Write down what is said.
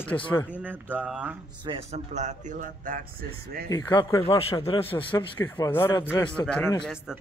Sve? Godine, da, sve sam platila, takse, sve. I kako je vaša adresa? Srpskih vladara 213?